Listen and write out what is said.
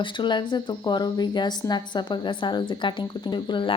কষ্ট লাগছে। তো করবি গাছ, নাকচাপা গাছ, আরও যে কাটিং কুটিং ওগুলো।